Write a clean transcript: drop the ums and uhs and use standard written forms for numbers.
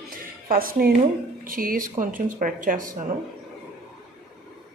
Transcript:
First నేను cheese కొంచెం spread చేస్తాను.